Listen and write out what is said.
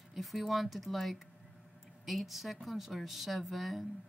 If we wanted like 8 seconds or 7.